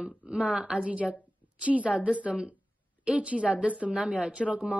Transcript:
من از اینجا چیز از دستم، هیچ چیز از دستم نمیاد، چرا که ما.